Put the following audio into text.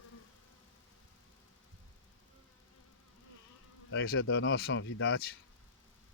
Także donoszą, widać.